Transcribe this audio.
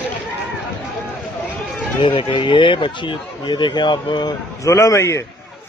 ये देखें, ये बच्ची, ये देखें आप, जुल्म है ये।